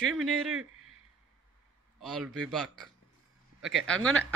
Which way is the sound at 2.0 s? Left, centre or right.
Centre.